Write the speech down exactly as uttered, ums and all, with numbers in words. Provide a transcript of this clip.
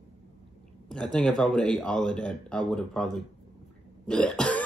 I think if I would have ate all of that, I would have probably.